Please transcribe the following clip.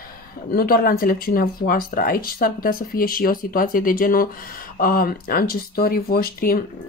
Nu doar la înțelepciunea voastră. Aici s-ar putea să fie și o situație de genul ancestorii voștri.